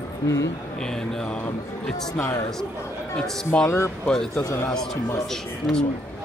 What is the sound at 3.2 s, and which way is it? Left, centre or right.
Speech, centre.